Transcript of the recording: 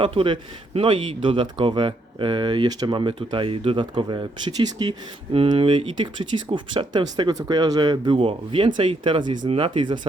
Temperatury, no i dodatkowe, jeszcze mamy tutaj dodatkowe przyciski i tych przycisków przedtem, z tego co kojarzę, było więcej, teraz jest na tej zasadzie.